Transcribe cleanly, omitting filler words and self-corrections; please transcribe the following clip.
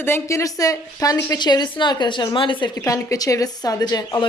Denk gelirse Pendik ve çevresine arkadaşlar, maalesef ki Pendik ve çevresi sadece alabilir.